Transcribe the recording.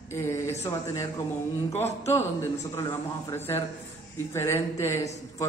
Eso va a tener como un costo donde nosotros le vamos a ofrecer diferentes